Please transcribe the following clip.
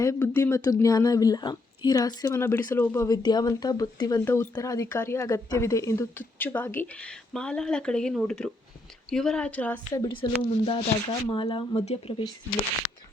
ಬುದ್ಧಿ ಮತ್ತು ಜ್ಞಾನವಿಲ್ಲ. ಈ ರಹಸ್ಯವನ್ನು ಬಿಡಿಸಲು ಒಬ್ಬ ವಿದ್ಯಾವಂತ, ಬುದ್ಧಿವಂತ ಉತ್ತರಾಧಿಕಾರಿಯ ಅಗತ್ಯವಿದೆ ಎಂದು ತುಚ್ಛವಾಗಿ ಮಾಲಾಳ ಕಡೆಗೆ ನೋಡಿದ್ರು. ಯುವರಾಜ್ ರಹಸ್ಯ ಬಿಡಿಸಲು ಮುಂದಾದಾಗ ಮಾಲಾ ಮಧ್ಯಪ್ರವೇಶಿಸಿದ್ಲು.